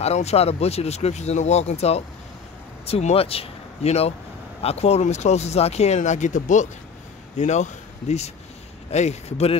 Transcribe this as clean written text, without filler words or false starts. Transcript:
I don't try to butcher the scriptures in the walk and talk too much, you know. I quote them as close as I can and I get the book, you know. These, hey, but in